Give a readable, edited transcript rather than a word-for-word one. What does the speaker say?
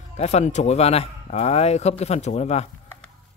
Cái phần chổi vào này. Đấy, khớp cái phần chổi này vào.